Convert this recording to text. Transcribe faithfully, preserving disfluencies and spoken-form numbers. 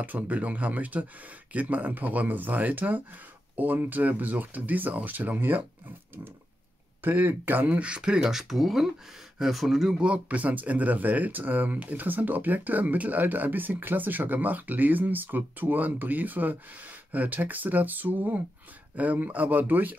Von Bildung haben möchte, geht man ein paar Räume weiter und äh, besucht diese Ausstellung hier. Pilgern, Pilgerspuren äh, von Lüneburg bis ans Ende der Welt. Ähm, interessante Objekte, im Mittelalter ein bisschen klassischer gemacht, Lesen, Skulpturen, Briefe, äh, Texte dazu, ähm, aber durchaus.